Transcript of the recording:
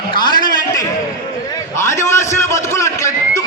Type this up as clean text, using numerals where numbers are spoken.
కారణం ఏంటి? ఆదివాసీల బతుకులు అట్లా ఎందుకు?